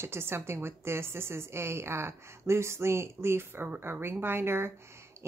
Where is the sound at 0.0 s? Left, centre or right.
Right.